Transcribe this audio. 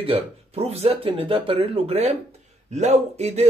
Prove that ان ده parallelogram. لو قدرت.